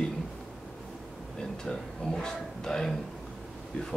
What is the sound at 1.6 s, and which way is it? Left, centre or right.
Speech, centre.